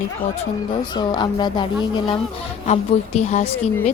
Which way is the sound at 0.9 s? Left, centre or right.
Centre.